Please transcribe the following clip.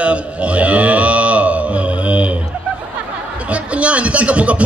Oh iya. Oh. Iki penyanyi tak kebu-kebu.